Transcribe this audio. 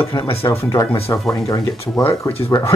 Looking at myself and drag myself away and go and get to work, which is where I